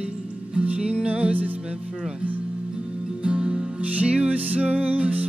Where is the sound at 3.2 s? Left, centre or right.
Right.